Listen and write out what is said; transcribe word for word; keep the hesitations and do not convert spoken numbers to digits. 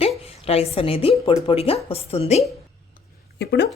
Rice అనేది పొడి పొడిగా వస్తుంది. ఇప్పుడు.